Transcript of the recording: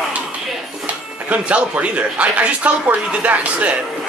I couldn't teleport either. I just teleported, he did that instead.